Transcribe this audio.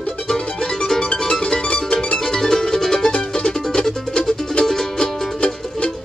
(no speech)